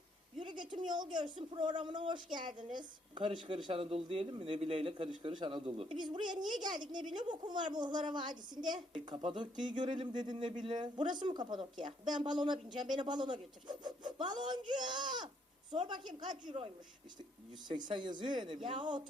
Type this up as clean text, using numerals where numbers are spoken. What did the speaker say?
Yürü götüm yol görsün programına hoş geldiniz. Karış karış Anadolu diyelim mi? Nebile ile karış karış Anadolu. Biz buraya niye geldik Nebi? Ne bokun var bu Ihlara Vadisi'nde? Kapadokya'yı görelim dedin Nebile. Burası mı Kapadokya? Ben balona bineceğim, beni balona götür. Baloncu! Sor bakayım kaç euroymuş? İşte 180 yazıyor ya Nebile. Ya o.